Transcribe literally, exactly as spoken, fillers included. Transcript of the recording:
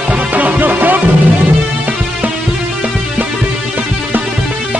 كف كف كف.